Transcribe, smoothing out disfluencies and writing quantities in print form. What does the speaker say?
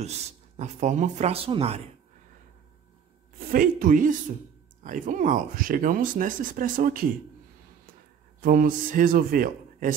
Na forma fracionária. Feito isso, aí vamos lá, ó, chegamos nessa expressão aqui. Vamos resolver, ó,